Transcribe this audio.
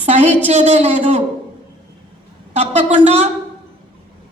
సహించేదే లేదు. తప్పకుండా.